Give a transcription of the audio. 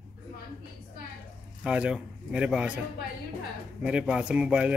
आ जाओ, मेरे पास है, मेरे पास है मोबाइल।